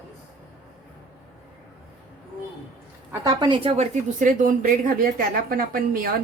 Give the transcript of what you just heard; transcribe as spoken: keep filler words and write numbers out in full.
आता आपण याच्यावरती दुसरे दोन ब्रेड घालूया, त्याला पण आपण मेयॉ.